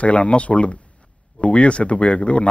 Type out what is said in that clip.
செய்யலாம்னு தான் சொல்லுது. ஒரு உயிர் செத்து போயிருக்குது, ஒரு.